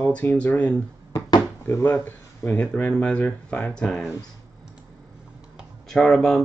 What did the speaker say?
All teams are in. Good luck. We're going to hit the randomizer 5 times. Charabom